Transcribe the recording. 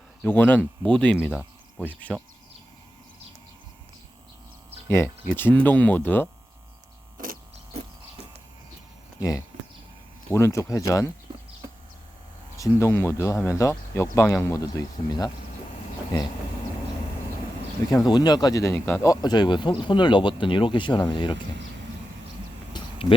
요거는 모드입니다. 보십시오. 예, 이게 진동 모드. 예, 오른쪽 회전, 진동 모드 하면서 역방향 모드도 있습니다. 예, 이렇게 하면서 온열까지 되니까, 저 이거 손을 넣어봤더니 이렇게 시원합니다. 이렇게.